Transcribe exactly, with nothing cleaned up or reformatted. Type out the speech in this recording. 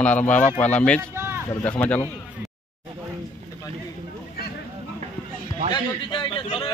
ଆରମ୍ଭ ହେବା ପହଲା ମ୍ୟାଚ୍। ଚାଲ ଦେଖମା ଚାଲ।